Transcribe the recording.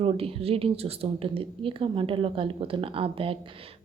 Reading చూస్తూ ఉంటుంది. ఇక మంటల్లో కాలిపోతున్న ఆ బ్యాగ్.